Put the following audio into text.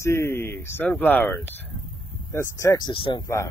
See, sunflowers. That's Texas sunflower.